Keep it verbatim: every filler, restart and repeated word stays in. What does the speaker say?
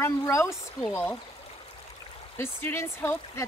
From Rowe School, the students hope that